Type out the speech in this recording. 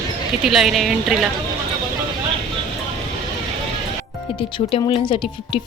किती लाईन आहे एंट्रीला. इथे छोट्या मुलांसाठी 50.